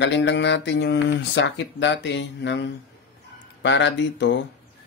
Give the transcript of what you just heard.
Tanggalin lang natin yung socket dati ng para dito.